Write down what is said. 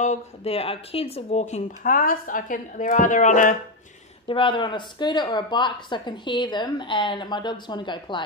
There are kids walking past. They're either on a scooter or a bike, so I can hear them, and my dogs want to go play.